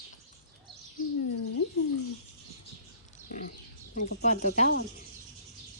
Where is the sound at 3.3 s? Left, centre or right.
Left.